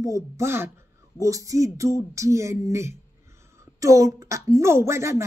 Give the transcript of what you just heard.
Mohbad go still do DNA to know whether na.